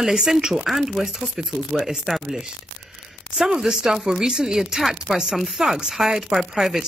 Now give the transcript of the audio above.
Central and West hospitals were established. Some of the staff were recently attacked by some thugs hired by private